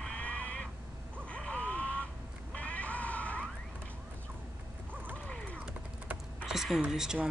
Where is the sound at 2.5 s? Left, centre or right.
Centre.